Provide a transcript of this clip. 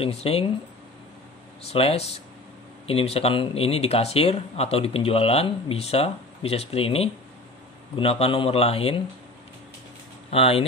String string slash, ini misalkan ini di kasir atau di penjualan, bisa seperti ini. Gunakan nomor lain. Nah, ini.